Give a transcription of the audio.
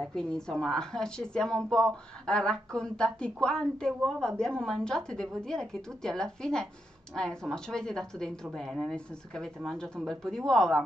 Quindi insomma ci siamo un po' raccontati quante uova abbiamo mangiato e devo dire che tutti alla fine insomma ci avete dato dentro bene, nel senso che avete mangiato un bel po' di uova.